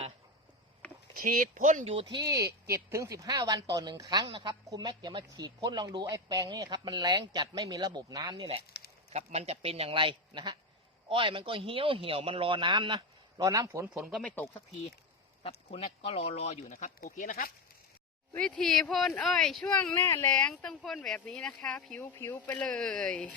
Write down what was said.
ฉีดพ่นอยู่ที่7 ถึง 15 วันต่อหนึ่งครั้งนะครับ คุณแม็กจะมาฉีดพ่นลองดูไอ้แปลงนี่ครับมันแรงจัดไม่มีระบบน้ำนี่แหละครับมันจะเป็นอย่างไรนะฮะ อ้อยมันก็เหี่ยวเหี่ยวมันรอน้ำนะรอน้ำฝนฝนก็ไม่ตกสักทีครับคุณแม็กก็รออยู่นะครับโอเคนะครับ วิธีพ่นอ้อยช่วงหน้าแล้งต้องพ่นแบบนี้นะคะ ผิวผิวไปเลย